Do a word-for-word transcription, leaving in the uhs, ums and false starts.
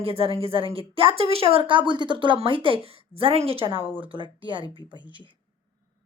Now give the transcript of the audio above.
जरांगे जरांगे त्याच विषयावर का बोलते? तर तुला माहित आहे, जरांगेच्या नावावर तुला T R P पाहिजे.